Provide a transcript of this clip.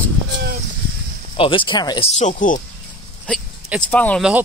Oh, this camera is so cool. Hey, it's following him the whole